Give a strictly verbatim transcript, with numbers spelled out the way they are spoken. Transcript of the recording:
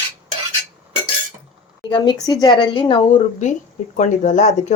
ಈಗ ಮಿಕ್ಸಿ ಜಾರಲ್ಲಿ ನಾವು ರುಬ್ಬಿ ಇಟ್ಕೊಂಡಿದ್ವಲ್ಲ, ಅದಕ್ಕೆ.